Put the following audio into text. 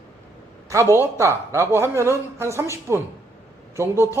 다 먹었다 라고 하면은 한 30분 정도.